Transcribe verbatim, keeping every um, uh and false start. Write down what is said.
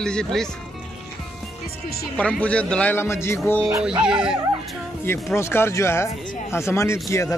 लीजिए प्लीज। परम पूज्य दलाई लामा जी को ये ये पुरस्कार जो है, हाँ, सम्मानित किया था।